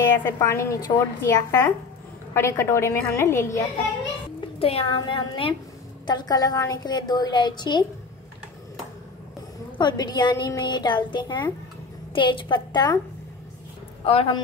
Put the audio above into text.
ऐसे पानी निचोड़ दिया है और एक कटोरे में हमने ले लिया है। तो यहाँ में हमने तड़का लगाने के लिए 2 इलायची और बिरयानी में ये डालते हैं तेज पत्ता और हम।